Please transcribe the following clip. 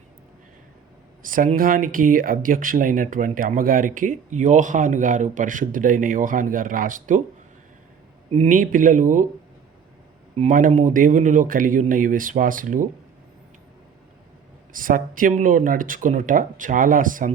సంఘానికి అధ్యక్షులైనటువంటి అమ్మగారికి యోహాను గారు, పరిశుద్ధుడైన యోహాను గారు రాస్తూ, నీ పిల్లలు మనము దేవునిలో కలిగి ఉన్న ఈ విశ్వాసులు సత్యంలో నడుచుకొనుట చాలా.